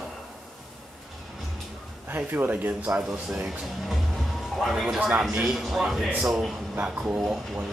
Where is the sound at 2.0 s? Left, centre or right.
Right.